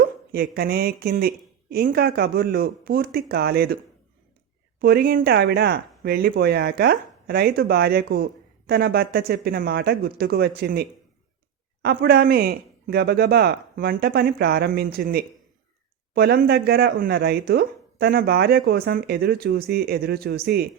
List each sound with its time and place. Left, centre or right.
0.3 s speech: right
4.8 s speech: right